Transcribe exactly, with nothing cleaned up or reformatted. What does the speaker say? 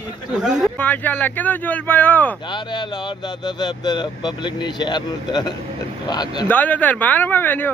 माशाअल्लाह किधर झोल पायो? जा रहे हैं लाहौर दाता साहब पब्लिक ने शहर नु दादा दरबार में मैंने।